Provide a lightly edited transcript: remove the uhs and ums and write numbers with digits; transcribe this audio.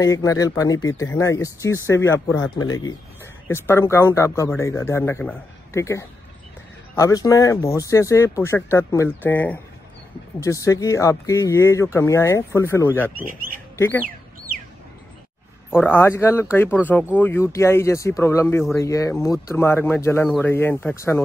एक नारियल पानी पीते हैं ना, इस चीज़ से भी आपको राहत मिलेगी। स्पर्म काउंट आपका बढ़ेगा, ध्यान रखना, ठीक है। अब इसमें बहुत से ऐसे पोषक तत्व मिलते हैं जिससे कि आपकी ये जो कमियां हैं फुलफिल हो जाती हैं, ठीक है। और आजकल कई पुरुषों को यूटीआई जैसी प्रॉब्लम भी हो रही है, मूत्र मार्ग में जलन हो रही है, इन्फेक्शन हो